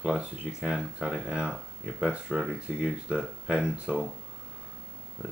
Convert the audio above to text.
Close as you can, cut it out. You're best really to use the pen tool.